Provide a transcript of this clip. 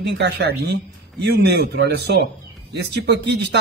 Encaixadinho. E o neutro, olha só. Esse tipo aqui de